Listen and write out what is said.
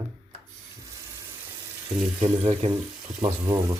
Şimdi temizlerken tutması zor olur.